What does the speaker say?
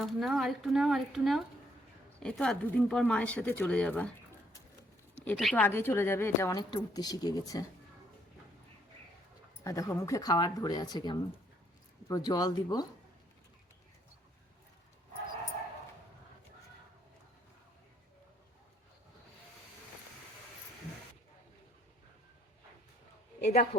নাও আরেকটু নাও, আরেকটু নাও। এ তো আর দুদিন পর মায়ের সাথে চলে যাবা। এটা তো আগেই চলে যাবে, এটা অনেকটা উঠতে শিখে গেছে। আর দেখো মুখে খাবার ধরে আছে কেমন। এরপর জল দিব। এই দেখো।